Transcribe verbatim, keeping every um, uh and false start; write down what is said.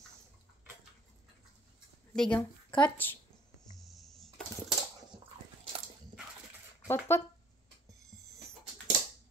Digo, catch. Pot pot.